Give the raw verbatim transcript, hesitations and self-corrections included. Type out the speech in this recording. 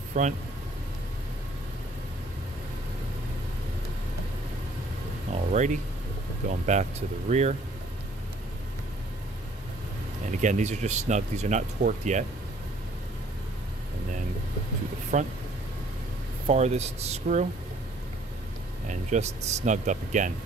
Front. Alrighty, going back to the rear. And again, these are just snug. These are not torqued yet. And then to the front, farthest screw, and just snugged up again.